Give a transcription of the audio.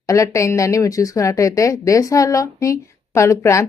Alert అయిందండి. మీరు చూసుకున్నట్టయితే దేశాల్లోని పలు ప్రాంతాలు.